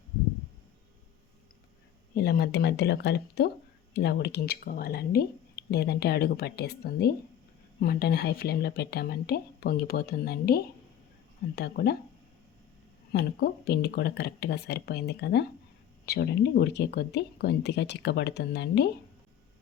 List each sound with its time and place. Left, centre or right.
2.1 s speech: left
13.1 s speech: left